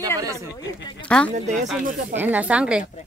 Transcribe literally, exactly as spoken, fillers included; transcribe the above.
¿Ah? En la sangre.